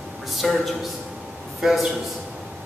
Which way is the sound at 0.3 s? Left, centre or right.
Centre.